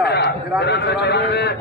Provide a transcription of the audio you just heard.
93 94।